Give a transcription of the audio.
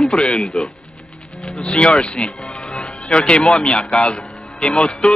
Compreendo. O senhor, sim. O senhor queimou a minha casa. Queimou tudo.